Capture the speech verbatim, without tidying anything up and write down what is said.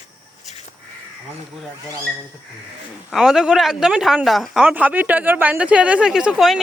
আমাদের গরু একদমই ঠান্ডা। আমার ভাবি একটু একবার বাইন্দা থুয়ে দিয়েছে, কিছু কইনি।